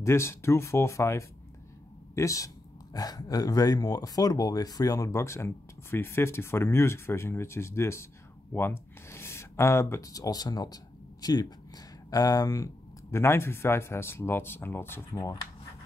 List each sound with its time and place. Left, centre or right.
0.0 s speech: left